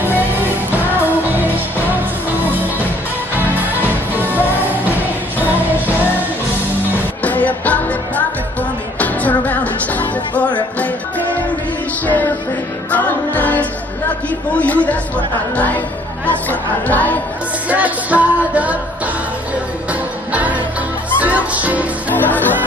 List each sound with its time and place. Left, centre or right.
0.7 s music: right
4.1 s music: right
7.2 s music: left
9.0 s music: left
12.9 s music: left
14.6 s speech: left
16.3 s speech: left
17.6 s music: right
19.9 s music: right
22.1 s music: left